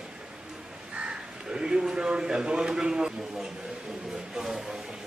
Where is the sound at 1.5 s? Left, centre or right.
Centre.